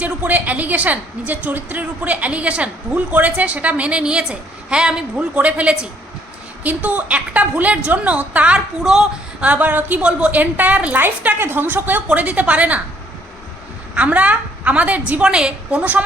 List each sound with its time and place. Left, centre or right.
0.0 s a woman's voice: right
8.8 s speech: centre
9.4 s a woman's voice: centre
13.9 s a woman's voice: centre